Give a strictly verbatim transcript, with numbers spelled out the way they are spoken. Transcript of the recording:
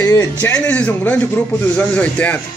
Aí, Genesis, um grande grupo dos anos oitenta.